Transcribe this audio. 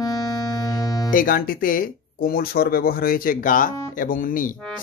এই গানটিতে কোমল স্বর ব্যবহার হয়েছে গা এবং নি।